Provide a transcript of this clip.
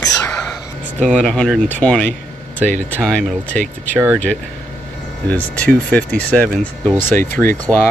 Still at 120. Say the time it'll take to charge it. It is 2:57, so we'll say 3 o'clock.